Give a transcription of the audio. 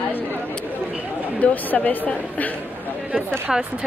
Dos cerveza. Go to the palace and